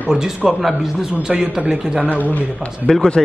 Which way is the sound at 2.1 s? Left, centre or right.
Left.